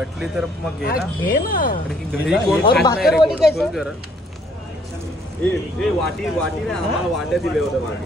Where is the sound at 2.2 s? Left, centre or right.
Centre.